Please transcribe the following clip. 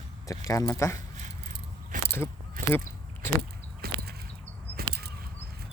จัดการมันซะ ทึบทึบทึบ